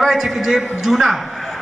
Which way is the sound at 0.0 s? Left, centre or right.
Centre.